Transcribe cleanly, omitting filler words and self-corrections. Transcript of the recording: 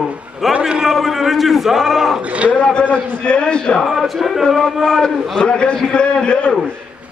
Ramirira kuti richizara. Espera apenas que se encha. Vatsvene vaMwari. Para aqueles que creem em Deus.